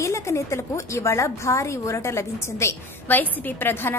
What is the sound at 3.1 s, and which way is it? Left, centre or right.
Speech, left.